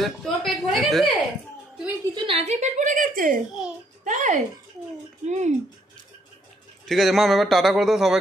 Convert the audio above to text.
তোমার পেট ভরে গেছে? তুমি কিছু না খেয়ে পেট ভরে গেছে? তাই? ঠিক আছে মাম, এবার টাটা করে দাও সবাই।